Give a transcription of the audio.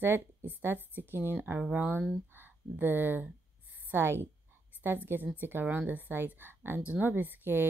It starts thickening around the side. It starts getting thick around the sides, and do not be scared.